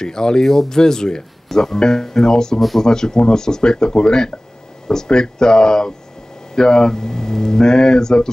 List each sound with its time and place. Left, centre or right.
0.0 s speech: centre